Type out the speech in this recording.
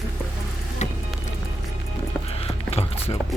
Так, це.